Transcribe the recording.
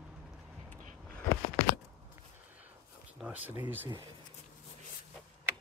That was nice and easy.